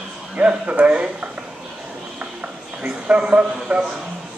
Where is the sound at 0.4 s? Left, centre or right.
Right.